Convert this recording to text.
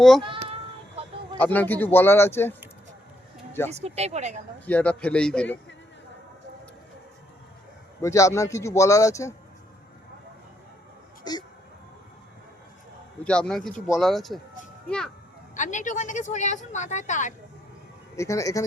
ও, আপনার কিছু বলার আছে? যা। বিস্কুটটাই পড়ে গেল। কি একটা ফেলেই দিল। বলছি আপনার কিছু বলার আছে? বলছি আপনার কিছু বলার আছে? না। আপনি একটু ওখান থেকে সরে আসুন, মাথায় তার। এখানে এখানে।